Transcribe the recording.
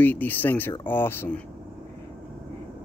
These things are awesome.